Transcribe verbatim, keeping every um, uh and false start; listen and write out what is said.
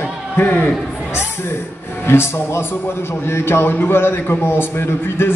Et C. Ils s'embrassent au mois de janvier car une nouvelle année commence, mais depuis des